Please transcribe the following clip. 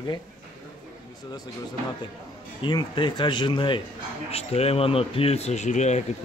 Visada sakiau, Senatai, imk tai, ką žinai. Štai mano pica, žiūrėkit.